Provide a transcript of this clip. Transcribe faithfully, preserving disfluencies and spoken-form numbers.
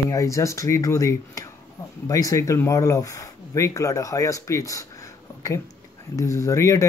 I just redrew the bicycle model of vehicle at a higher speeds. Okay, this is the rear.